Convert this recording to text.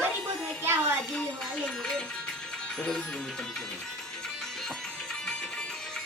क्या हुआ दिल वाले।